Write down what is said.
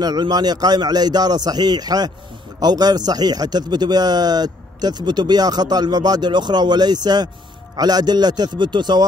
العلمانية قائمة على إدارة صحيحة أو غير صحيحة تثبت بها خطأ المبادئ الأخرى، وليس على أدلة تثبت سواء.